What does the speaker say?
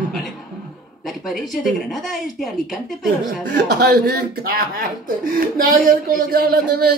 Vale. La que parece de Granada es de Alicante, pero sabe a Alicante. Nadie con lo que hablan de